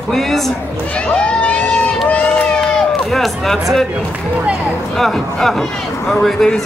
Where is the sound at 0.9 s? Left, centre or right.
Centre.